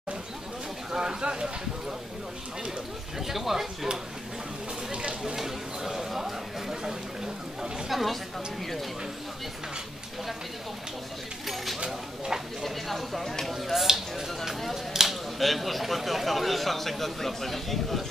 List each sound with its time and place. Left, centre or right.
0.9 s speech: right
3.2 s speech: centre
5.2 s chatter: centre
7.9 s speech: centre
11.4 s a sound: centre
12.6 s chopping: centre
13.5 s a sound: centre
15.3 s a man's voice: centre